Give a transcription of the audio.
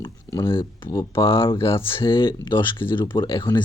মানে পার গাছে 10 কেজির উপর এখনই।